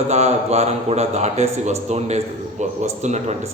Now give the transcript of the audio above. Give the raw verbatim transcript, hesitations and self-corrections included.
ద్వారం కూడా దాటేసి వస్తుండే వస్తున్నటువంటి.